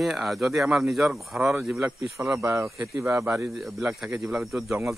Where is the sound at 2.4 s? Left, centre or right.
Right.